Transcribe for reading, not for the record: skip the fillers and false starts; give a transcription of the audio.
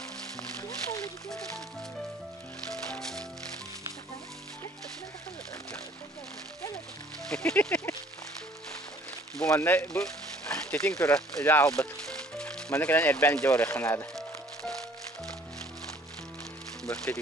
Бу манна бу тэтиҥ турар, илэ аҕалбыт. Манна кэлэн эрбээн илдьэ барыахха наада. Бу тэтиҥ.